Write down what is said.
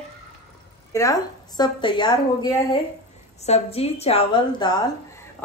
मेरा सब तैयार हो गया है, सब्जी, चावल, दाल।